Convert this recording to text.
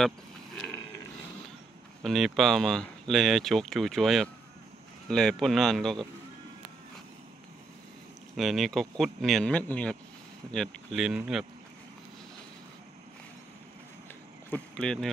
ครับ วันนี้ป้ามาเล่โจกจูจ้วยครับ เล่ป้นงานก็ครับ เล่นี่ก็คุดเนียนเม็ดนี่ครับเหยียดลิ้นครับ คุดเปลี่ยนนี่